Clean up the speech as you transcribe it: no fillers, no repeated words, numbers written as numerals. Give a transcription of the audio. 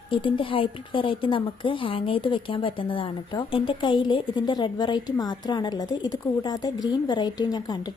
ഇതിന്റെ hybrid variety നമുക്ക് hang ചെയ്ത് വെക്കാൻ പറ്റുന്നതാണ് കേട്ടോ. എന്റെ കയ്യിൽ ഇതിന്റെ റെഡ് വെറൈറ്റി മാത്രമാണുള്ളത്. ഇത് കൂടാതെ ഗ്രീൻ വെറൈറ്റിയും ഞാൻ കണ്ടിട്ടുണ്ട്.